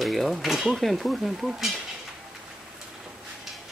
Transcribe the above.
There you go. Empuje, empuje, empuje.